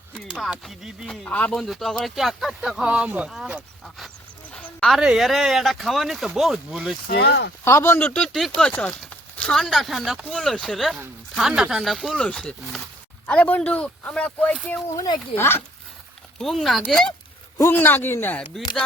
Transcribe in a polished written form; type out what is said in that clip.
Party দিবি। আ বন্ধু, তো করে কি একটা খাওয়ামু। আরে আরে, এটা খাওয়ানি তো বহুত ভুল হইছে। হ্যাঁ বন্ধু, তুই ঠিক কইছস। ঠান্ডা ঠান্ডা কুল হইছে রে, ঠান্ডা ঠান্ডা কুল হইছে। আরে বন্ধু, আমরা কই কেউ নাকি? হ্যাঁ? হুং নাগে, হুং নাগি না বিজা।